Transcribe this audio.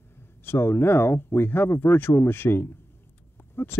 So now we have a virtual machine. Let's